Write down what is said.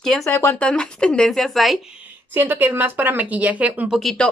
Quién sabe cuántas más tendencias hay. Siento que es más para maquillaje un poquito.